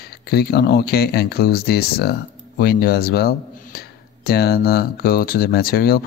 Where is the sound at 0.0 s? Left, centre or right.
Left.